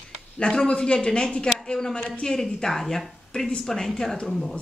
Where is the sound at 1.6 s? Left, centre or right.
Centre.